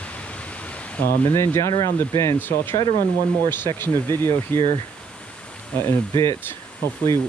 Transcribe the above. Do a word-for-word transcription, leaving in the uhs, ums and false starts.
Um, and then down around the bend. So I'll try to run one more section of video here uh, in a bit. Hopefully.